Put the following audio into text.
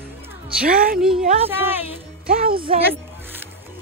Journey of 1,000.